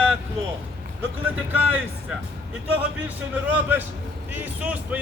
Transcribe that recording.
Пекло. Но коли ти каєшся і того більше не робиш, Ісус твоє.